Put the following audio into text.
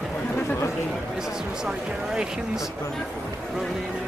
This is from Sonic Generations.